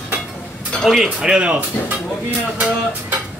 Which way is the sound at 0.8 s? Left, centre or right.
Centre.